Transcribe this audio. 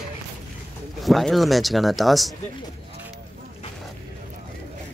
Final மேட்சுக்கான toss.